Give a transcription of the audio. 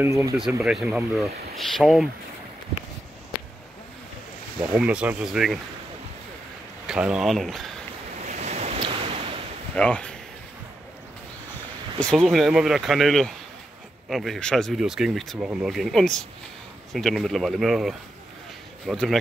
So ein bisschen brechen, haben wir Schaum. Warum, weshalb, weswegen? Keine Ahnung. Ja. Es versuchen ja immer wieder Kanäle, irgendwelche Scheißvideos gegen mich zu machen oder gegen uns. Es sind ja nur mittlerweile mehrere. Leute, merkt.